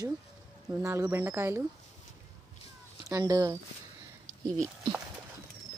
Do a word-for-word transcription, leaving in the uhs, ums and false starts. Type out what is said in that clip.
నాలుగు బెండకాయలు అండ్ ఇవి.